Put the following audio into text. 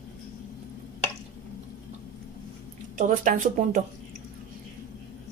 Todo está en su punto.